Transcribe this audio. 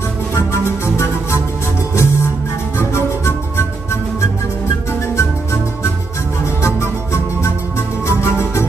(no speech)